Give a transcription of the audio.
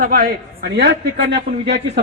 सभा आहे आणि याच ठिकाणी आपण विजयाची सभा.